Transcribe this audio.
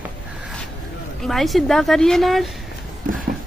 भाई सीधा करिए ना।